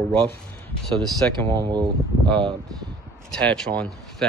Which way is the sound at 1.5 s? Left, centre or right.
Right.